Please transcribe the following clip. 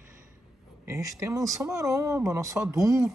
E a gente tem a Mansão Maromba, nosso adulto.